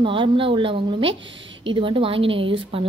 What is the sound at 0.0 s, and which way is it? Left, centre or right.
A woman's voice, right.